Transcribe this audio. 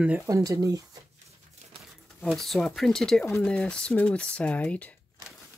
The underneath. So I printed it on the smooth side.